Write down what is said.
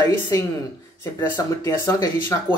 Aí sem prestar muita atenção, que a gente na